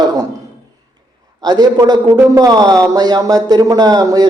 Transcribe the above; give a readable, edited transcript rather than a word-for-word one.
ஆகும். அதே போல் குடும்பம் அமையாமல் திருமண முயற்சி.